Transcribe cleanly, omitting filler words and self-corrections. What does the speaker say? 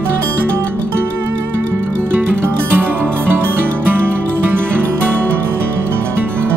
(no speech)